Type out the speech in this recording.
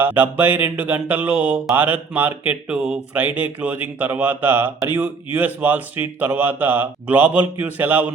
72 గంటల్లో Bharat market Friday closing తర్వాత మరియు US wall street తర్వాత గ్లోబల్ క్యూస్ ఎలా.